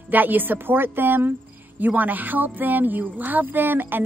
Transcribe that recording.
That you support them, you want to help them, you love them, and